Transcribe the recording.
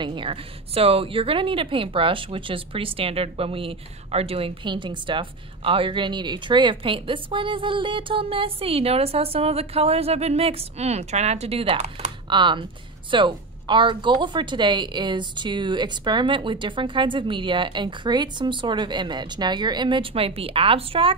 Here. So you're gonna need a paintbrush, which is pretty standard when we are doing painting stuff. You're gonna need a tray of paint. This one is a little messy. Notice how some of the colors have been mixed. Try not to do that. So our goal for today is to experiment with different kinds of media and create some sort of image. Now your image might be abstract.